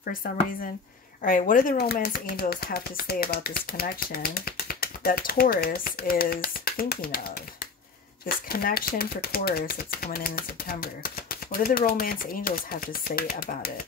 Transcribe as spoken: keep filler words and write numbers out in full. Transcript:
For some reason. All right, what do the romance angels have to say about this connection that Taurus is thinking of? This connection for Taurus that's coming in in September. What do the romance angels have to say about it?